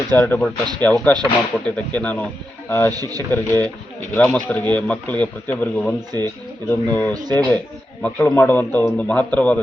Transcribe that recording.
Charitable ಟ್ರಸ್ಟ್ಗೆ ಅವಕಾಶ ಮಾಡಿಕೊಟ್ಟಿದ್ದಕ್ಕೆ ನಾನು ಶಿಕ್ಷಕರಿಗೆ, ಈ ಗ್ರಾಮಸ್ಥರಿಗೆ, ಮಕ್ಕಳಿಗೆ, ಪ್ರತಿಯೊಬ್ಬರಿಗೂ ವಂದಿಸಿ, ಇದೊಂದು ಸೇವೆ ಮಕ್ಕಳು ಮಾಡುವಂಥ ಒಂದು ಮಹತ್ತರವಾದ.